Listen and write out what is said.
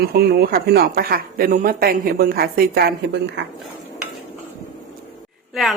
ของหนูค่ะ พี่น้องไปค่ะ เดี๋ยวหนูมาแต่งให้เบิ่งค่ะใส่จานให้เบิ่งค่ะ แล้ว